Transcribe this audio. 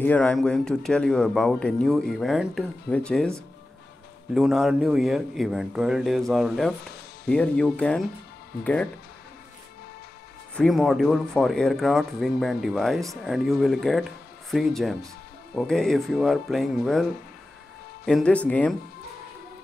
Here I am going to tell you about a new event, which is Lunar New Year event. 12 days are left. Here you can get free module for aircraft wingman device and you will get free gems. Okay, if you are playing well in this game.